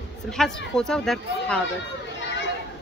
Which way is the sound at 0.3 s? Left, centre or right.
Centre.